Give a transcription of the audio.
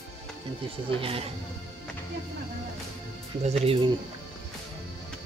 अनि त्यसपछि यहाँ बज्रयुङ।